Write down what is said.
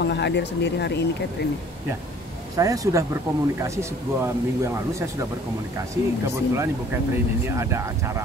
Nggak hadir sendiri hari ini Catherine? Ya, saya sudah berkomunikasi 2 minggu yang lalu, saya sudah berkomunikasi. Kebetulan Ibu Catherine ini ada acara.